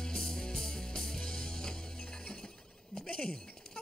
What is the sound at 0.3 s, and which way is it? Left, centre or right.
Music, centre.